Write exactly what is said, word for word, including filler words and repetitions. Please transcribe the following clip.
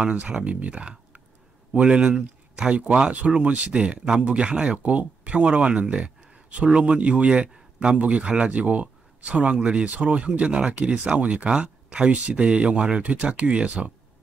하는 사람입니다. 원래는 다윗과 솔로몬 시대에 남북이 하나였고 평화로웠는데 솔로몬 이후에 남북이 갈라지고 선왕들이 서로 형제 나라끼리 싸우니까 다윗 시대의 영화를 되찾기 위해서.